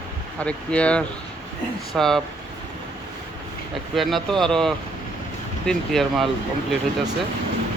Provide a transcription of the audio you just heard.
আরেক পেয়ার সাপ, এক পেয়ার না তো আরও 3 পেয়ার মাল কমপ্লিট হইতেছে।